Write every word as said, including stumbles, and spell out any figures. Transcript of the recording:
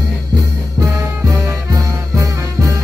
(no speech)